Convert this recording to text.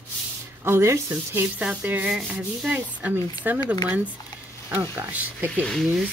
Oh, there's some tapes out there. Have you guys, I mean, some of the ones, oh gosh, that get used.